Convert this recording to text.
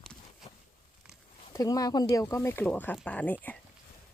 ถึงมาคนเดียวก็ไม่กลัวค่ะป่านี้